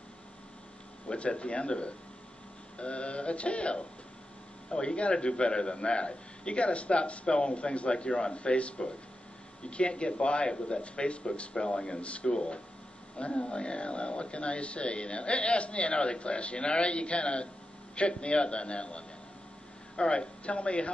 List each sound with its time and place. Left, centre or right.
1.0 s a man's voice: left
20.1 s a man's voice: left